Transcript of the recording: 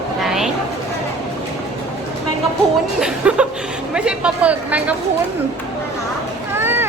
ไหน แมงกะพรุน ไม่ใช่ปลาหมึกแมงกะพรุน